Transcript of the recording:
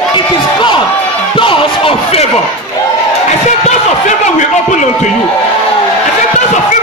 It is called doors of favor. I said doors of favor will open unto you. I said doors of favor.